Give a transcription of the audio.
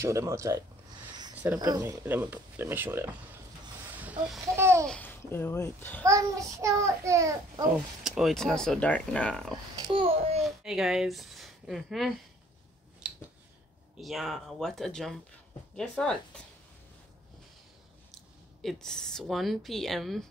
Show them outside. Set up. Let me show them. Okay. Yeah, wait. Let me show them. Oh, it's not so dark now. Hey guys. Yeah, what a jump. Guess what? It's 1 p.m.